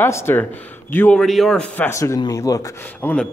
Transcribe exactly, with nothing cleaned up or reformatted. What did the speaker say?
Faster. You already are faster than me. Look, I'm gonna